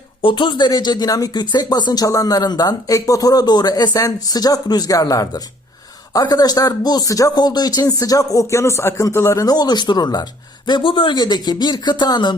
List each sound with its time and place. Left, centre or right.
0.2 s speech: left
2.0 s speech: left
9.6 s speech: left
10.7 s speech: left